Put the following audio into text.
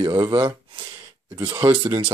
Over. It was hosted in